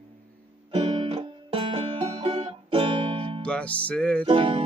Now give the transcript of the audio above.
Blessed be.